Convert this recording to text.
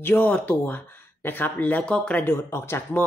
ย่อตัวนะครับ แล้วก็กระโดดออกจากหม้อ